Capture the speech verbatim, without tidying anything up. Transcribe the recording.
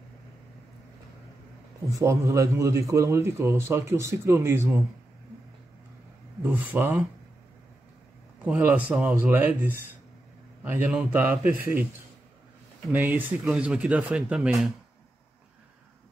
Conforme os L E D mudam de cor, ela muda de cor. Só que o sincronismo do fan com relação aos L E Ds ainda não está perfeito. Nem esse sincronismo aqui da frente também, é.